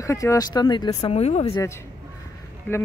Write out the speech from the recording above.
Хотела штаны для Самуила взять. Для